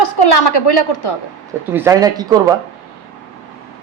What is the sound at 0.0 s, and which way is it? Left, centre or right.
Speech, left.